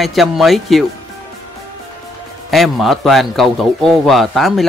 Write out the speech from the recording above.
200 mấy triệu. Em mở toàn cầu thủ over 85.